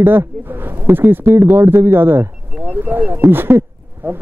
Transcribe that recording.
है, उसकी speed God से भी ज़्यादा है।